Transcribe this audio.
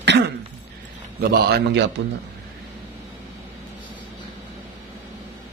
Gabaan man gyapon na.